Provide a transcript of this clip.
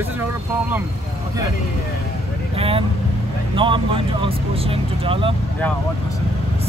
This is not a problem. Okay. And now I'm going to ask question to Dala. Yeah, what question?